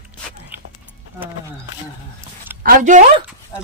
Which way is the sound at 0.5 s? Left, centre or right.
Centre.